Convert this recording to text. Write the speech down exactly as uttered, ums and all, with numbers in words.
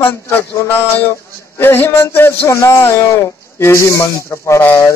मंत्र सुनायो, यही मंत्र सुनायो, यही मंत्र पढ़ायो।